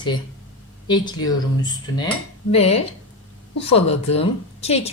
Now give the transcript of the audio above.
Ekliyorum üstüne ve ufaladığım kek.